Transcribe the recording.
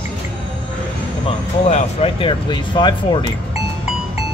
Come on, full house right there, please. 540.